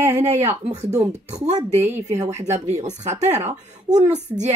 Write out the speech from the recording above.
هنايا مخدوم ب 3D، فيها واحد la brillance خطيرة، والنص ديال.